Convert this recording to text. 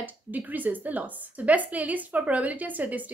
Decreases the loss. So best playlist for probability and statistics.